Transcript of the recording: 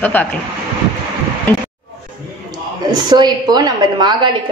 பார்க்கலாம். ஸோ இப்போ நம்ம இந்த மாகாளிக்கு